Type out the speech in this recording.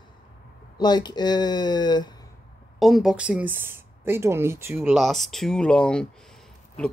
Like unboxings, they don't need to last too long. Look.